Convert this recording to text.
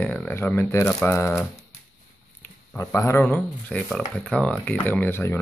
Realmente era para el pájaro, ¿no? Sí, para los pescados. Aquí tengo mi desayuno.